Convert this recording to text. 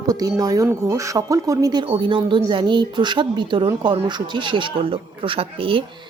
নয়ন ঘোষ সকল কর্মীদের অভিনন্দন জানিয়ে এই প্রসাদ বিতরণ কর্মসূচি শেষ করল। প্রসাদ পেয়ে।